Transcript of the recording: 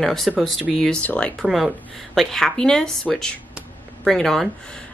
Supposed to be used to like promote like happiness, which bring it on.